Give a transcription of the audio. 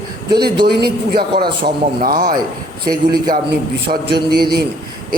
যদি দৈনিক পূজা করা সম্ভব না হয়, সেগুলিকে আপনি বিসর্জন দিয়ে দিন।